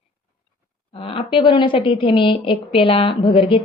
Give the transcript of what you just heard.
आप्पे बनवण्यासाठी इथे मी एक पेला भगर घेतली.